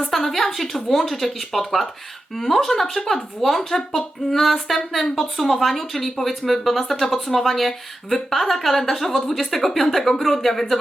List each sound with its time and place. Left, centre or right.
0.1 s a woman's voice: centre